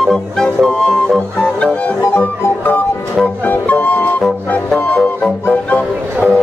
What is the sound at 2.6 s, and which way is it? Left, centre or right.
Music, left.